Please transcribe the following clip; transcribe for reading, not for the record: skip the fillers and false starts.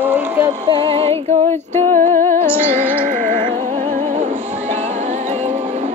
Wake up and go.